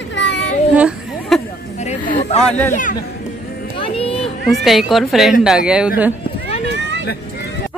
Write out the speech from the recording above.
उसका एक और फ्रेंड आ गया है उधर।